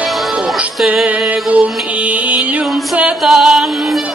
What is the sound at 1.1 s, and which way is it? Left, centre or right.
Mantra, centre.